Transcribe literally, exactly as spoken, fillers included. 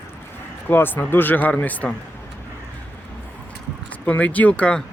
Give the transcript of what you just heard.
Класно, дуже гарний стан. З понеділка.